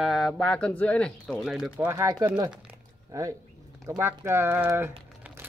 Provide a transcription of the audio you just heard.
3,5 cân này, tổ này được có 2 cân thôi. Đấy, các bác.